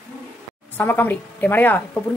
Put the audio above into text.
செம காமெடி. டே மடையா, இப்போ புரிஞ்சு.